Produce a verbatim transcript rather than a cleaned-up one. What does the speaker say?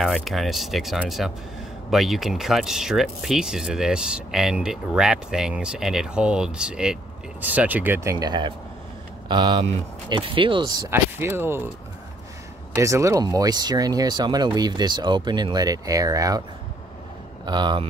How it kind of sticks on itself. But you can cut strip pieces of this and wrap things, and it holds. It, it's such a good thing to have. Um, it feels, I feel there's a little moisture in here, so I'm gonna leave this open and let it air out. Um,